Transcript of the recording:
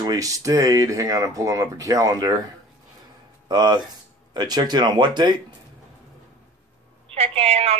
Stayed. Hang on, I'm pulling up a calendar. I checked in on what date? Check in on